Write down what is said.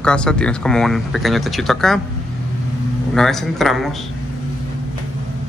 Casa tienes como un pequeño techito acá. Una vez entramos,